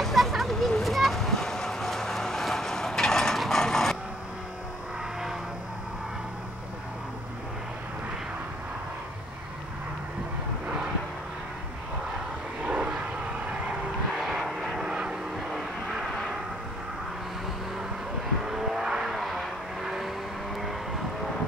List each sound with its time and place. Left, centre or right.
0.0 s a sound: centre
12.6 s vehicle: right
14.4 s vehicle: centre
14.8 s vehicle: right
18.4 s vehicle: centre
19.0 s vehicle: centre